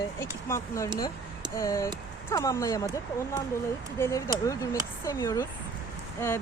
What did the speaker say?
Ekipmanlarını tamamlayamadık. Ondan dolayı fideleri de öldürmek istemiyoruz.